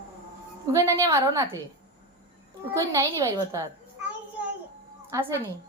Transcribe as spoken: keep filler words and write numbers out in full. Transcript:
উকই না নিয়ে মারো না তে, উকই নাই নি বাইর তার আছে নি।